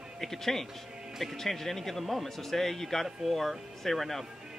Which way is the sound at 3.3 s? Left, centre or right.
Centre.